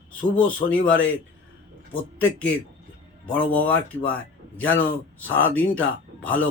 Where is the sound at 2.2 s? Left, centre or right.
Centre.